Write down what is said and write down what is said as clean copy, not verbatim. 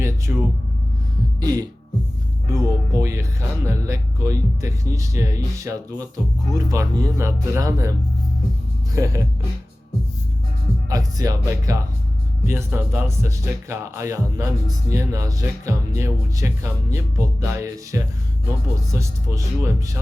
Śmieciu. I było pojechane lekko i technicznie i siadło to kurwa nie nad ranem. Akcja beka. Pies nadal se szczeka, a ja na nic nie narzekam, nie uciekam, nie poddaję się, no bo coś stworzyłem.